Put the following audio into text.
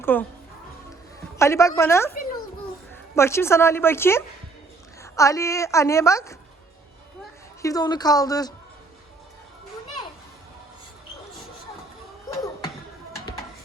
Go. Ali bak bana. Güzel oldu. Bakayım sana Ali bakayım. Ali anneye bak. Şimdi onu kaldır. Bu ne? Şu şapkayı.